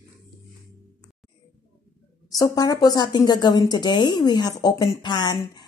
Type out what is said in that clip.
So para po sa ating gagawin today, we have open pan.